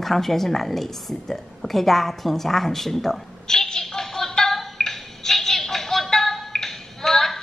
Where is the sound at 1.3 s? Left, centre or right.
Centre.